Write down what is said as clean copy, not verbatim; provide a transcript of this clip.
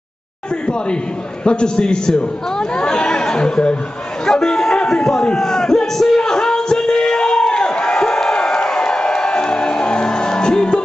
Everybody, not just these two. Oh no. Okay. I mean everybody. Let's see your hands in the air! Keep them.